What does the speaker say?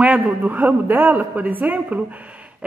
é do ramo dela, por exemplo.